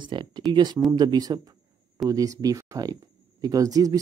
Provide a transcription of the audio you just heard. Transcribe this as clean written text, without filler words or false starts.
That you just move the bishop to this b5, because this bishop.